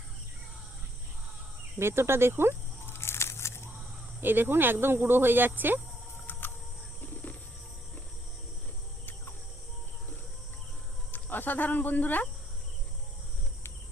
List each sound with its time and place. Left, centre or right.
1.8 s speech: right
2.8 s a sound: left
4.2 s speech: right
7.0 s wild animals: left
11.1 s speech: left